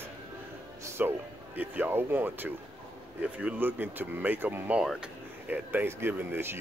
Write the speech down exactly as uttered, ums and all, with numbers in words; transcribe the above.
So, if y'all want to, if you're looking to make a mark at Thanksgiving this year,